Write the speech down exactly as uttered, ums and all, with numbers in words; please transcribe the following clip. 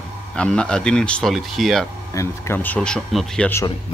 I'm not, I didn't install it here, and it comes also, not here, sorry.